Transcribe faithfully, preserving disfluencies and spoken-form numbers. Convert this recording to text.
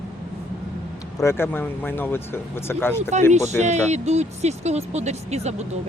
Про яке май- майно ви це, ви це кажете, Ну, там крім іще будинка? йдуть сільськогосподарські забудови.